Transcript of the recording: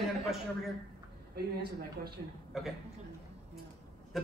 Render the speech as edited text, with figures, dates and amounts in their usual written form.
Had a question over here? Oh, you answered my question. Okay. Yeah. The